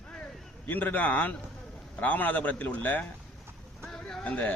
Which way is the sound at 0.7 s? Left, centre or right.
Left.